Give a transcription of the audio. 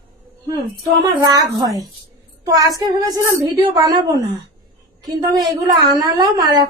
তো আমার রাগ হয়। তো আজকে ভেবেছিলাম ভিডিও বানাবো না, কিন্তু আমি এগুলো আনালাম আর।